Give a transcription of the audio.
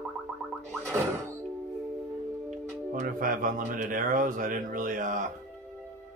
Wonder if I have unlimited arrows. I didn't really.